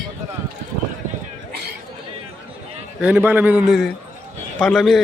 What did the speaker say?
ఎన్ని బండ్ల మీద ఉంది ఇది? పండ్ల మీద.